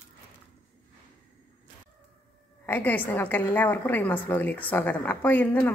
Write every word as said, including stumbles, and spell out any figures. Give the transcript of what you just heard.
Hi guys, നിങ്ങൾക്ക് എല്ലാവർക്കും റീമാസ് വ്ലോഗിലേക്ക് സ്വാഗതം. അപ്പോൾ ഇന്ന്.